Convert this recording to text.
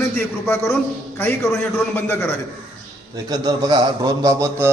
विनंती आहे, कृपा करून काही करून हे ड्रोन बंद करावेत. एकंदर बघा, ड्रोनबाबत.